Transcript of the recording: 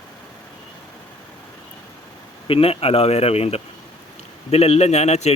പിന്നെ അലോവേര വീണ്ടും. ഇതിലെല്ലാം ഞാൻ ആ ചെടി.